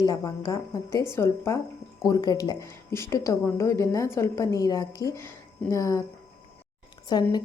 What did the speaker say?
ಲವಂಗ ಮತ್ತು ಸ್ವಲ್ಪ ಹುರ್ಗಡ್ಲೆ ಇಷ್ಟು ತೊಗೊಂಡು ಇದನ್ನು ಸ್ವಲ್ಪ ನೀರಾಕಿ ಸಣ್ಣ.